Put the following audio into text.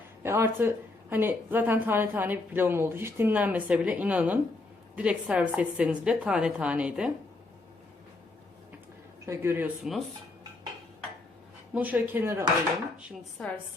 Ve artı hani zaten tane tane bir pilavım oldu. Hiç dinlenmese bile inanın direkt servis etseniz bile tane taneydi. Şöyle görüyorsunuz. Bunu şöyle kenara alayım. Şimdi servis.